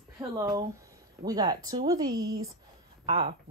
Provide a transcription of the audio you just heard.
Pillow. We got two of these. I